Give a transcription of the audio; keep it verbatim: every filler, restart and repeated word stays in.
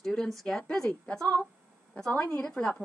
Students get busy. That's all. That's all I needed for that point.